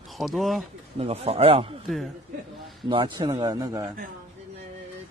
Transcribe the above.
好多那个阀呀，对，暖气那个。